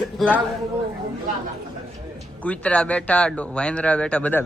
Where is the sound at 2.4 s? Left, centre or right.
Centre.